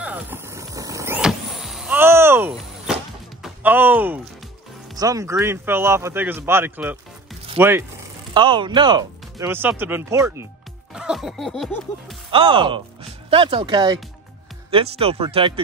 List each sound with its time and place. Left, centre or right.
0.0 s vehicle: centre
3.4 s music: centre
4.9 s speech: centre
10.9 s music: centre
12.3 s speech: centre